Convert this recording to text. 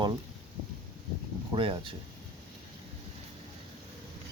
ভরে আছে।